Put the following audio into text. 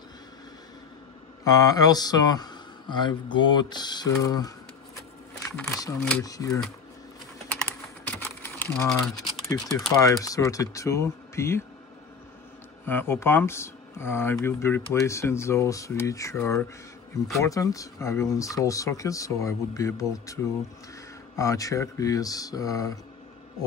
Also, I've got, should be somewhere here, 5532P op-amps. I will be replacing those which are important. I will install sockets so I would be able to check with